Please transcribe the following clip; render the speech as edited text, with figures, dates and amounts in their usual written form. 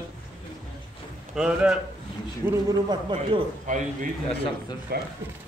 Öyle kuru kuru bakmak yok. Halil Bey'i dinliyoruz lütfen.